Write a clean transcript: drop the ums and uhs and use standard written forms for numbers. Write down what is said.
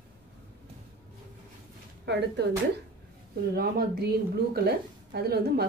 அடுத்து வந்து ஒரு ராமா green blue colour, அதில் வந்து.